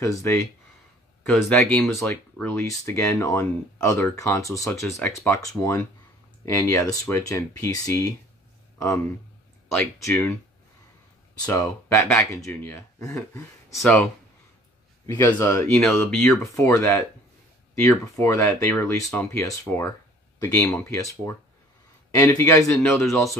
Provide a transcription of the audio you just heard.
Because that game was like released again on other consoles such as Xbox One and yeah, the Switch and PC, like June. So back in June, yeah. So because you know, the year before that they released on PS4, the game on PS4. And if you guys didn't know, there's also